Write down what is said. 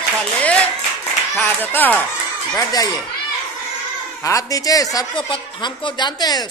फले खादतः। बैठ जाइए, हाथ नीचे। सबको हमको जानते हैं।